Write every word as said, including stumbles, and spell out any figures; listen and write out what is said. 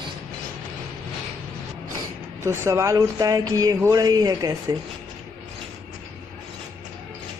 तो सवाल उठता है कि ये हो रही है कैसे?